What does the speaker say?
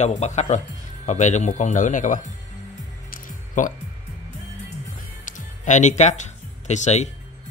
Cho một bác khách rồi và về được một con nữ này các bác. Con Enicat Thụy Sĩ.